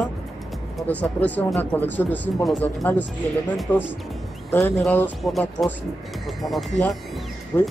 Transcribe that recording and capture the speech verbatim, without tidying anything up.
Donde se aprecia una colección de símbolos de animales y elementos venerados por la cos- cosmología.